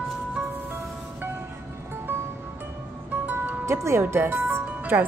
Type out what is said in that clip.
Diplodus drives